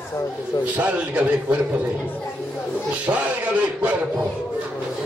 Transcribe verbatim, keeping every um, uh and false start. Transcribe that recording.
Salga del cuerpo de él. Salga del cuerpo.